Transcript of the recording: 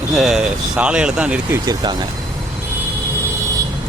இந்த சாலையில் தான் நிறுத்தி வச்சுருக்காங்க.